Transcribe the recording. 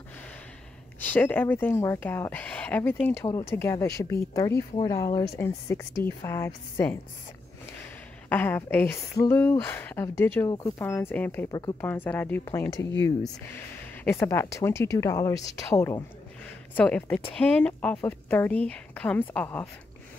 Should everything work out, everything totaled together should be $34.65. I have a slew of digital coupons and paper coupons that I do plan to use. It's about $22 total. So if the 10 off of 30 comes off,